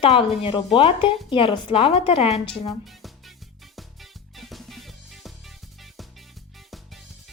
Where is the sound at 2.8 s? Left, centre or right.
Centre.